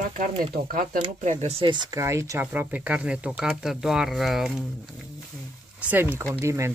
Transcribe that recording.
Carne tocată, nu prea găsesc aici aproape carne tocată, doar semi-condiment.